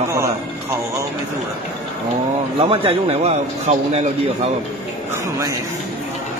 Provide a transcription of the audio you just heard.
ก็เข่าเขาไม่สู้ครับ อ๋อเรามั่นใจยกไหนว่าเข่าวงในเราดีกว่าเขาครับ ไม่